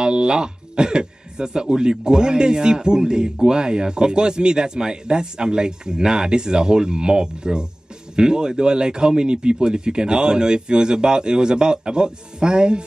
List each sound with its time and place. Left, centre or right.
0.0 s speech: right